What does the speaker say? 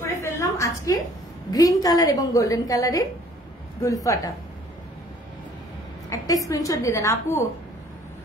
করে ফেললাম আজকে গ্রিন কালার এবং গোল্ডেন কালারের গুলফাটা। একটা স্ক্রিনশট দিয়ে দেন আপু।